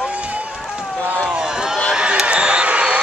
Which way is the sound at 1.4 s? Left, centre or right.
Centre.